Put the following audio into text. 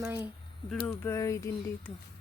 May blueberry din dito.